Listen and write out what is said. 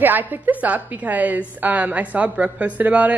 Okay, I picked this up because I saw Brooke posted about it.